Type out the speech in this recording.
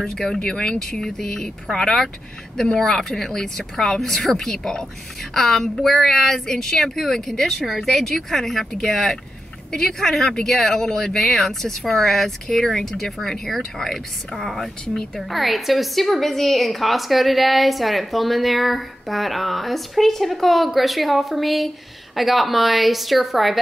Go doing to the product, the more often it leads to problems for people. Whereas in shampoo and conditioners, they do kind of have to get a little advanced as far as catering to different hair types to meet their needs. All right, so it was super busy in Costco today, so I didn't film in there, but it was a pretty typical grocery haul for me. I got my stir-fry